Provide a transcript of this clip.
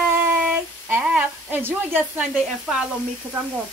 Ow. Enjoy your Sunday and follow me because I'm going to